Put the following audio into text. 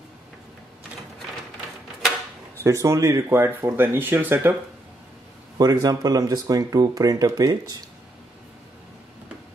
So it's only required for the initial setup. For example, I'm just going to print a page.